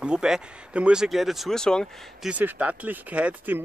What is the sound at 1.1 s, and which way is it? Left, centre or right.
Speech, centre.